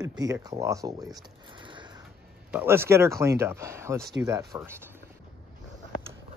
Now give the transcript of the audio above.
It'd be a colossal waste. But let's get her cleaned up. Let's do that first.